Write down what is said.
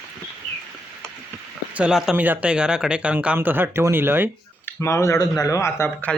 चला, आता मी जात आहे घराकडे, कारण काम तसंच ठेवून इलय. माळू झाडून झालो आता खाली.